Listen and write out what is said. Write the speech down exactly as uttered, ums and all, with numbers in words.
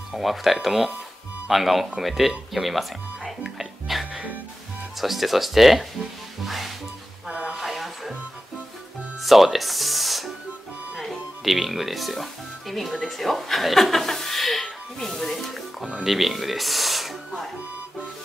本はふたりとも漫画も含めて読みません。はい。はい。そしてそして、はい、まだ何かあります？そうです。何？リビングですよ。リビングですよ。はい。リビングですよ。このリビングです。はい。